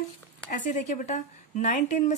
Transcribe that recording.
ऐसे देखिए बेटा 19 में।